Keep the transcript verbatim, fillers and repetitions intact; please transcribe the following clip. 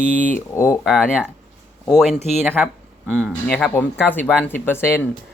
O อ่าเนี่ย O N T นะครับ อืมเนี่ยครับผม เก้าสิบ วัน สิบเปอร์เซ็นต์